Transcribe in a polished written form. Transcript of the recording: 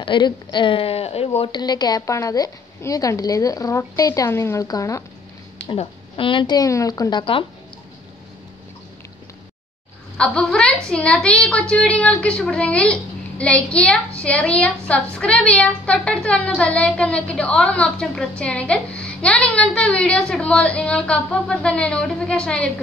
ഒരു ബോട്ടിലിന്റെ ക്യാപ്പാണത്. ഇനി കണ്ടില്ലേ, ഇത് റൊട്ടേറ്റ് ആണെന്ന് നിങ്ങൾക്ക് കാണാം, കണ്ടോ? അങ്ങനത്തെ നിങ്ങൾക്കുണ്ടാക്കാം. അപ്പോൾ ഫ്രണ്ട്സ്, ഇന്നത്തെ ഈ കൊച്ചു വീഡിയോ നിങ്ങൾക്ക് ഇഷ്ടപ്പെട്ടെങ്കിൽ ലൈക്ക് ചെയ്യുക, ഷെയർ ചെയ്യുക, സബ്സ്ക്രൈബ് ചെയ്യുക. തൊട്ടടുത്ത് കാണുന്ന ബെല്ലൈക്കൺ നോക്കിയിട്ട് ഓൾ എന്ന ഓപ്ഷൻ പ്രസ് ചെയ്യണമെങ്കിൽ ഞാൻ ഇങ്ങനത്തെ വീഡിയോസ് ഇടുമ്പോൾ നിങ്ങൾക്ക് അപ്പം തന്നെ നോട്ടിഫിക്കേഷൻ ആയി.